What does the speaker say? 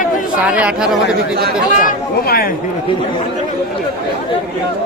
18.5 হলে বিক্রি করতে চান।